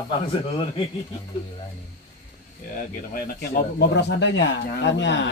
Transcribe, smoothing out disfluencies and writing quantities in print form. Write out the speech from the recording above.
Lapang suhu nih. Alhamdulillah nih. Ya, kita mah enaknya ngobrol santainya, Kang ya.